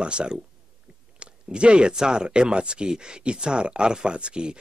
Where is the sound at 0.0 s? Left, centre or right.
Right.